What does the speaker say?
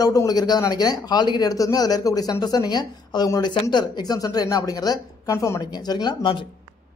Doubt உங்களுக்கு இருக்காதுன்னு நினைக்கிறேன். ஹால் டிக்கெட் எடுத்ததுமே அதில் இருக்கக்கூடிய சென்டர்ஸை நீங்கள் அது உங்களுடைய centre, exam centre என்ன அப்படிங்கிறத கன்ஃபார்ம் பண்ணிக்கங்க. சரிங்களா? நன்றி.